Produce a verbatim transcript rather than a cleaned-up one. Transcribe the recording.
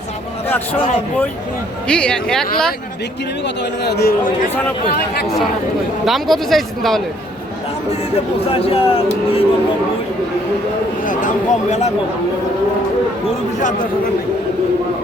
একশো নব্বই। কি এ- এক লাখ? বিক্রি কত হলে? পঁচানব্বই। পঁচানব্বই। দাম কত চাইছেন তাহলে? দাম দিতে পঁচাশি আর দুই কম নব্বই। দাম কম, মেলা কম। গরু পিছিয়ে আট দশ হাজার নেই।